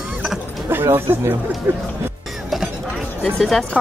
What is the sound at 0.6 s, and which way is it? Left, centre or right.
Speech, right.